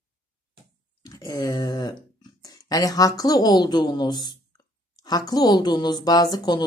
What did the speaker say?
Yani haklı olduğunuz bazı konular.